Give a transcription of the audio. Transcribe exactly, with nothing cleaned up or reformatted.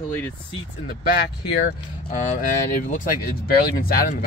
Ventilated seats in the back here, um, and it looks like it's barely been sat in the back.